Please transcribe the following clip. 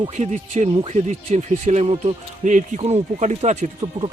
চোখে দিচ্ছেন, মুখে দিচ্ছেন ফেসিয়ালের মতো, এর কি কোনো উপকারিতা আছে? এটা তো পুরো।